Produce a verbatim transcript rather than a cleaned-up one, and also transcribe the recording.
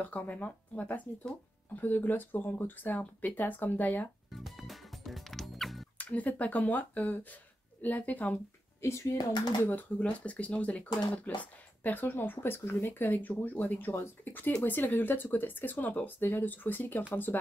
Quand même, hein. On va pas se mytho. Un peu de gloss pour rendre tout ça un peu pétasse comme Daya. Ne faites pas comme moi, euh, lavez, enfin essuyez l'embout de votre gloss parce que sinon vous allez colorer votre gloss. Perso je m'en fous parce que je le mets qu'avec du rouge ou avec du rose. Écoutez, voici le résultat de ce test. Qu'est-ce qu'on en pense déjà de ce faux cil qui est en train de se barrer?